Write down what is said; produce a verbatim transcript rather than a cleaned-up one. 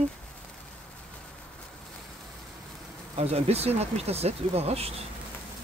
Also ein bisschen hat mich das Set überrascht.